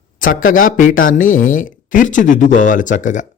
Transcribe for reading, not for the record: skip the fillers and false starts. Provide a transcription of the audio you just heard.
చక్కగా పీఠాన్ని తీర్చిదిద్దుకోవాలి చక్కగా.